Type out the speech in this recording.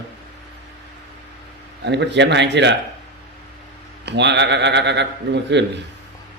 อันนี้เพิ่นเขียนมาให้จังซี่ล่ะ หัวอักอักอักอักอักอยู่เมื่อคืน